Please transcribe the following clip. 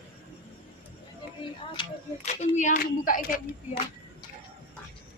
Tunggu ya, aku buka kayak gitu ya.